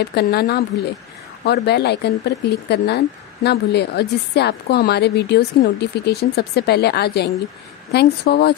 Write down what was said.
करना ना भूलें और बेल आइकन पर क्लिक करना ना भूलें, और जिससे आपको हमारे वीडियोस की नोटिफिकेशन सबसे पहले आ जाएंगी। Thanks for watching.